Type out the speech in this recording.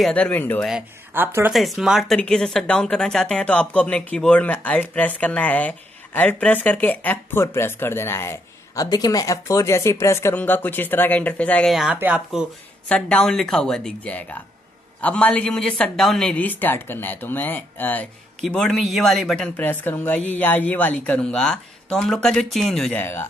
Other window है। आप थोड़ा सा स्मार्ट तरीके से शट डाउन करना चाहते हैं तो आपको अपने कीबोर्ड में अल्ट प्रेस करना है, अल्ट प्रेस करके F4 press कर देना है। अब देखिए मैं F4 जैसे ही प्रेस करूंगा कुछ इस तरह का इंटरफेस आएगा, यहाँ पे आपको शट डाउन लिखा हुआ दिख जाएगा। अब मान लीजिए मुझे शट डाउन नहीं रीस्टार्ट करना है तो मैं कीबोर्ड में ये वाली बटन प्रेस करूंगा, ये या ये वाली करूंगा तो हम लोग का जो चेंज हो जाएगा।